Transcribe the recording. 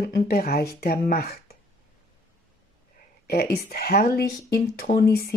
Bereich der Macht. Er ist herrlich intronisiert.